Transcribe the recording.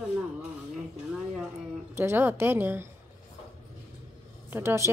Cov zaub tom teb niam. Rau rau siab.